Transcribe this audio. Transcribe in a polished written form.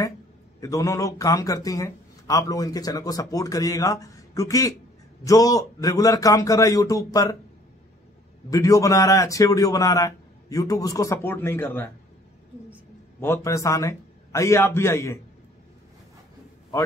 ये दोनों लोग काम करती हैं। आप लोग इनके चैनल को सपोर्ट करिएगा, क्योंकि जो रेगुलर काम कर रहा है यूट्यूब पर, वीडियो बना रहा है, अच्छे वीडियो बना रहा है, यूट्यूब उसको सपोर्ट नहीं कर रहा है, बहुत परेशान है। आइए आप भी आइए। और।